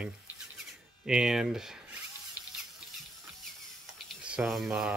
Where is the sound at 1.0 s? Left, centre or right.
Centre.